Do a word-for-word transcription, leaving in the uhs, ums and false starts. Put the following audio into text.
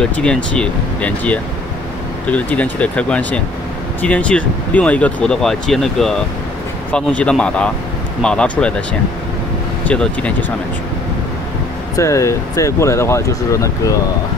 继电器连接，这个是继电器的开关线。继电器另外一个头的话，接那个发动机的马达，马达出来的线，接到继电器上面去。再再过来的话，就是那个。